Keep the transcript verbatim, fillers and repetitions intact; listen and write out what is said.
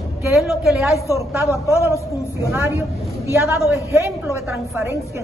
Que es lo que le ha exhortado a todos los funcionarios y ha dado ejemplo de transparencia.